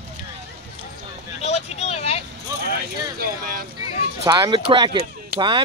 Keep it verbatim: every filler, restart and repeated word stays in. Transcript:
You know what you're doing, right? All right, here we go, man. Time to crack it. Time.